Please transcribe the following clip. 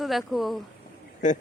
দেখো।